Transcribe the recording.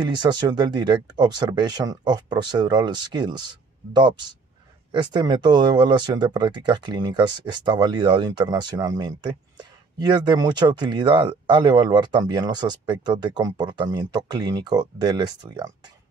Utilización del Direct Observation of Procedural Skills, DOPS. Este método de evaluación de prácticas clínicas está validado internacionalmente y es de mucha utilidad al evaluar también los aspectos de comportamiento clínico del estudiante.